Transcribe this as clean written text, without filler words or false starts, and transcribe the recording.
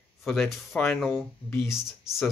for that final beast.